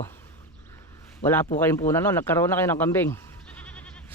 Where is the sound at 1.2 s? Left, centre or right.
Centre.